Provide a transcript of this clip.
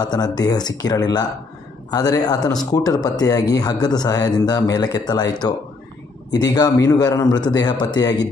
ಆತನ ದೇಹ ಸಿಕ್ಕಿರಲಿಲ್ಲ. ಆದರೆ ಆತನ ಸ್ಕೂಟರ್ ಪತ್ತೆಯಾಗಿ ಹಗ್ಗದ ಸಹಾಯದಿಂದ ಮೇಲಕ್ಕೆತ್ತಲಾಯಿತು. ಇದೀಗ ಮೀನುಗಾರನ ಮೃತದೇಹ ಪತ್ತೆಯಾಗಿದ್ದು.